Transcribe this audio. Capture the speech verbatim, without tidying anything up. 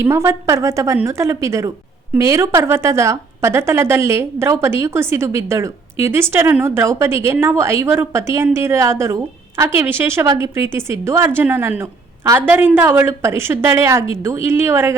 ಹಿಮವತ್ ಪರ್ವತವನ್ನು ತಲುಪಿದರು. ಮೇರು ಪರ್ವತದ ಪದತಲದಲ್ಲೇ ದ್ರೌಪದಿಯು ಕುಸಿದು ಬಿದ್ದಳು. ಯುಧಿಷ್ಠಿರನು ದ್ರೌಪದಿಗೆ ನಾವು ಐವರು ಪತಿಯಂದಿರಾದರೂ ಆಕೆ ವಿಶೇಷವಾಗಿ ಪ್ರೀತಿಸಿದ್ದು ಅರ್ಜುನನನ್ನು. ಆದ್ದರಿಂದ ಅವಳು ಪರಿಶುದ್ಧಳೇ ಆಗಿದ್ದು ಇಲ್ಲಿಯವರೆಗಾದರೂ.